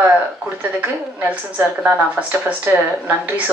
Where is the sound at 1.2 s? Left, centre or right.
Right.